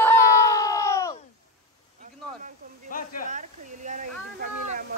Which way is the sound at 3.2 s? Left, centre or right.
Right.